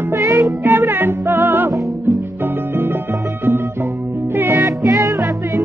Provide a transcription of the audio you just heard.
Sin quebranto y aquel.